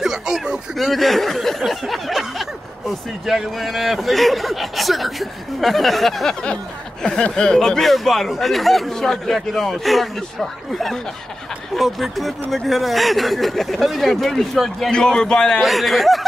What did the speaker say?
Like, oatmeal cookie. OC jacket wearing ass nigga. Sugar cookie. A beer bottle. That nigga got the shark jacket on. Shark the shark. Oh, big Clipper looking at ass nigga. That nigga got a baby shark jacket. You overbite ass nigga.